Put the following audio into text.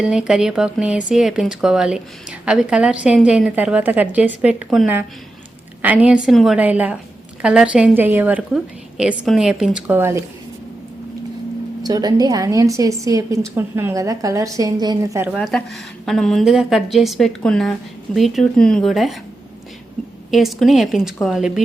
కరివేపాకుని వేసి వేపించుకోవాలి. అవి కలర్ చేంజ్ అయిన తర్వాత కట్ చేసి పెట్టుకున్న ఆనియన్స్ని కూడా ఇలా కలర్ చేంజ్ అయ్యే వరకు వేసుకుని వేపించుకోవాలి. చూడండి, ఆనియన్స్ వేసి వేపించుకుంటున్నాం కదా, కలర్ చేంజ్ అయిన తర్వాత మనం ముందుగా కట్ చేసి పెట్టుకున్న బీట్రూట్ని కూడా వేసుకుని వేపించుకోవాలి.